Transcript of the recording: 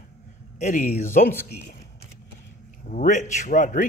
Eddie Zonski. Rich Rodriguez.